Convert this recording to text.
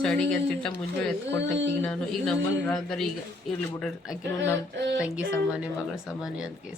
ಸೈಡಿಗೆ ಎತ್ತಿಟ್ಟ. ಮುಂಜಾನೆ ಎತ್ಕೊಟ್ಟಕ್ಕೆ ಈಗ ನಾನು ಈಗ ನಮ್ಮಲ್ಲಿ ಅಂದ್ರೆ ಈಗ ಇರ್ಲಿ ಬಿಡ್ರಿ, ಆಕಿನೂ ನಮ್ಮ ತಂಗಿ ಸಮಾನೆ, ಮಗಳ ಸಮಾನೆ ಅಂತ.